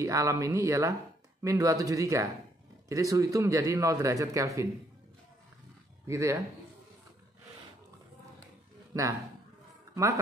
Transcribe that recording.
Alam ini ialah min 273. Jadi suhu itu menjadi 0 derajat Kelvin. Begitu ya. Nah, maka